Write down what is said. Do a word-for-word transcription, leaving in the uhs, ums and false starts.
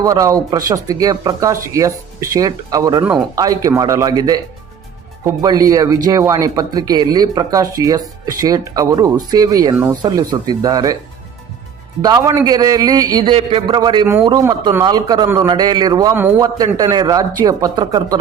ರಾವ್ ಪ್ರಶಸ್ತಿಗೆ ಪ್ರಕಾಶ್ ಎಸ್ ಶೇಟ್ ಅವರನ್ನು ಆಯ್ಕೆ ಮಾಡಲಾಗಿದೆ. ಹುಬ್ಬಳ್ಳಿಯ ವಿಜಯವಾಣಿ ಪತ್ರಿಕೆಯಲ್ಲಿ ಪ್ರಕಾಶ್ ಎಸ್ ಶೇಟ್ ಅವರು ಸೇವೆಯನ್ನು ಸಲ್ಲಿಸುತ್ತಿದ್ದಾರೆ. ದಾವಣಗೆರೆಯಲ್ಲಿ ಇದೇ ಫೆಬ್ರವರಿ ಮೂರು ಮತ್ತು ನಾಲ್ಕರಂದು ನಡೆಯಲಿರುವ ಮೂವತ್ತೆಂಟನೇ ರಾಜ್ಯ ಪತ್ರಕರ್ತರ.